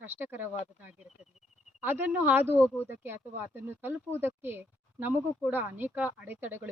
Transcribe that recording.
ಕಷ್ಟಕರವಾದದ್ದಾಗಿರುತ್ತದೆ. ಅದನ್ನು ಹಾದು ಹೋಗುವುದಕ್ಕೆ ಅಥವಾ ಅದನ್ನು ತಲುಪುವುದಕ್ಕೆ ನಮಗೂ ಕೂಡ ಅನೇಕ ಅಡೆತಡೆಗಳು.